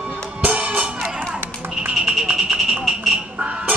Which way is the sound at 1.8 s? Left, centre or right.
Right.